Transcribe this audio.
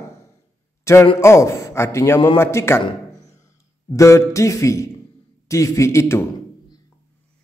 Turn off artinya mematikan. The TV, TV itu.